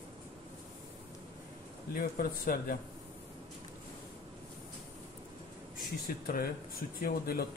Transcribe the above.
Ліве передсердя 6,3, суттєво.